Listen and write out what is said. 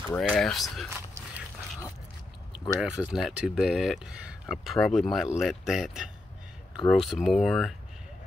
Grass is not too bad. I probably might let that grow some more.